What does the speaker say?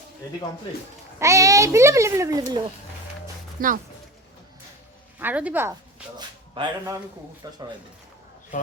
এটি কমপ্লিট। এই এই below below below below below, নাও, আরো দিবা। বাইরে না, আমি কুকুরটা সরাই দিই।